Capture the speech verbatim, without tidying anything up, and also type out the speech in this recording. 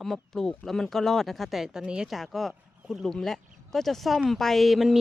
เอามาปลูกแล้วมันก็รอดนะคะ แต่ตอนนี้ยายจ๋าก็ขุดหลุมและก็จะซ่อมไปมันมี